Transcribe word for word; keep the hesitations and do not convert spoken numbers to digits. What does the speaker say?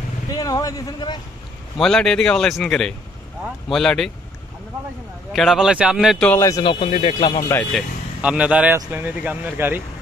ময়লাটি এদিকে ফেলাইছেন কে রে? ময়লাটি কেডা ফেলাইছে? আপনি তো ফেলাইছেন, ওখান দিয়ে দেখলাম আমরা এতে। আপনি দাঁড়ায় আসলেন এদিকে আপনার গাড়ি।